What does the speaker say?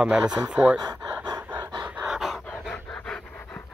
Medicine for it.